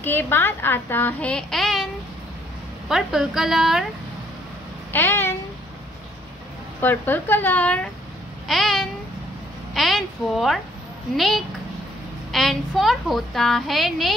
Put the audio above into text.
के बाद आता है N, purple colour, N, purple colour, N, N for neck, N for होता है नेक।